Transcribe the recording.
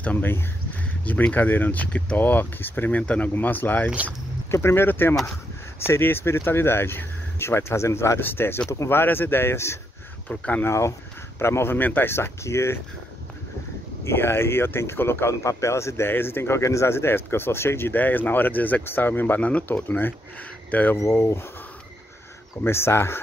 Também de brincadeira no TikTok, experimentando algumas lives. Que o primeiro tema seria espiritualidade. A gente vai fazendo vários testes. Eu tô com várias ideias pro canal, para movimentar isso aqui. E aí eu tenho que colocar no papel as ideias e tenho que organizar as ideias, porque eu sou cheio de ideias, na hora de executar eu me embanando todo, né? Então eu vou começar.